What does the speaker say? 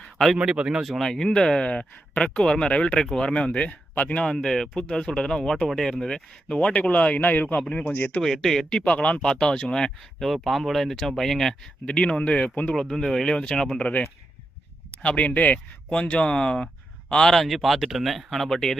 அதுக்கு முன்னாடி பார்த்தீங்கன்னா வச்சுக்கோங்களேன், இந்த ட்ரக்கு வரமே, ரயில் ட்ரக்கு வரமே வந்து பார்த்தீங்கன்னா அந்த புத்து சொல்கிறதுலாம் ஓட்டை ஓட்டையாக இருந்தது. இந்த ஓட்டைக்குள்ளே என்ன இருக்கும் அப்படின்னு கொஞ்சம் எட்டி பார்க்கலான்னு பார்த்தா வச்சுக்கோங்களேன், ஏதோ ஒரு பாம்போட இருந்துச்சா பயங்க. திடீர்னு வந்து பொந்துக்குள்ளே வந்து வெளியே வந்துச்சு என்ன பண்ணுறது அப்படின்ட்டு கொஞ்சம் ஆராய்ஞ்சு பார்த்துட்டு இருந்தேன். ஆனால் பட் எது.